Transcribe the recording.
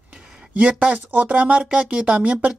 Y esta es otra marca que también